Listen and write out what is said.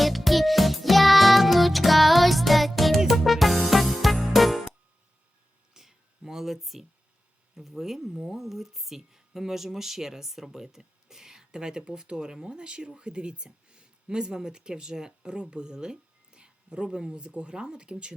Яблучка ось такі. І згори. Молодці. Ви молодці. Ми можемо ще раз зробити. Давайте повторимо наші рухи. Дивіться, ми з вами таке вже робили. Робимо музикограму таким чином.